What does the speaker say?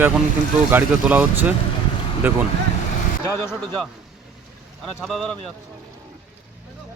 এখন কিন্তু গাড়িতে তোলা হচ্ছে, দেখুন। যা যশোর যা, আনা ছাতা ধর, আমি যাচ্ছি।